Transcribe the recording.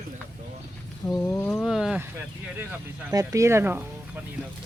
โอ้ 8 ปีได้ครับ 8 ปีแล้วเนาะ วันนี้แล้ว